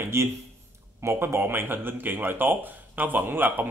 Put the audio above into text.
Zin. Một cái bộ màn hình linh kiện loại tốt nó vẫn là công.